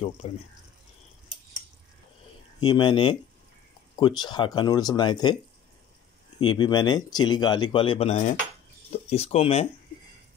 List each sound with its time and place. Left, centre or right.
0.2 s speech: left
2.6 s speech: centre
6.4 s speech: centre